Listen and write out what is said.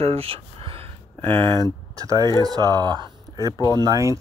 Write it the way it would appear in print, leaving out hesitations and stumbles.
And today is April 9th.